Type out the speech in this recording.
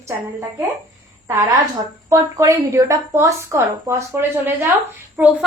চ্যানেলটাকে, তারা ঝটপট করে ভিডিওটা পজ করো, পজ করে চলে যাও। প্রোফাইল।